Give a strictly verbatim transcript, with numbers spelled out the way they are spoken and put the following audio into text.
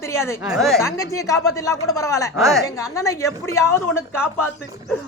தெரியாது, தங்கச்சியை காப்பாத்திடலாம் கூட பரவாயில்ல, எங்க அண்ணனை எப்படியாவது உனக்கு காப்பாத்து.